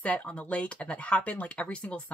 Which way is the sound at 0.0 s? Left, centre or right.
Left.